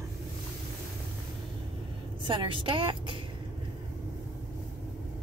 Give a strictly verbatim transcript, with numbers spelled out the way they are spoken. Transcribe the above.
Center stack.